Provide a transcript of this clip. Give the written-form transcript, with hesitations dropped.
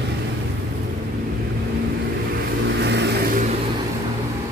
(no speech)